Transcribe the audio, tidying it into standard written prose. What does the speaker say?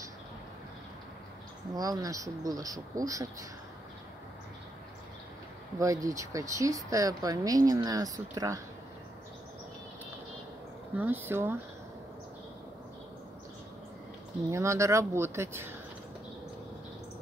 Главное, чтобы было что кушать. Водичка чистая, помененная с утра. Ну все. Мне надо работать.